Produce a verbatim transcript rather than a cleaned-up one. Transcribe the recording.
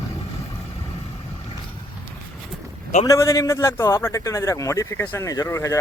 તમને બધાને એમ નથી લાગતો આપણા ટ્રેક્ટરને જરાક મોડિફિકેશનની જરૂર છે? જરાક.